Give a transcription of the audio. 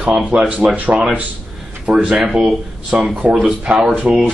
Complex electronics. For example, some cordless power tools.